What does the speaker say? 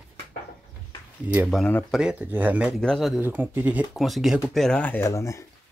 E a banana preta de remédio, graças a Deus eu consegui recuperar ela, né?